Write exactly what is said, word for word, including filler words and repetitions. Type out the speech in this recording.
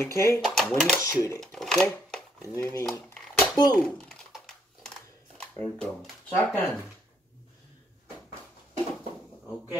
Okay, when you shoot it, okay? And then boom! There we go. Shotgun. Okay.